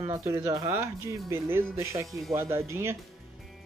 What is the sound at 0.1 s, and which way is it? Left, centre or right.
Speech, right.